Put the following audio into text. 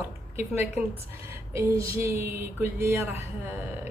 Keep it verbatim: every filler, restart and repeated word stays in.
كيف ما كنت، يجي يقول لي راه.